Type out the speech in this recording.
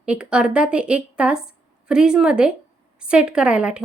एक अर्धा ते 1 तास फ्रीजमध्ये सेट करायला ठेवून.